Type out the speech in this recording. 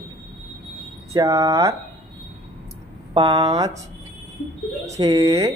4 5 6।